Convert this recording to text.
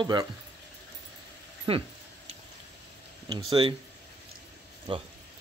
Little bit. You see? Oh.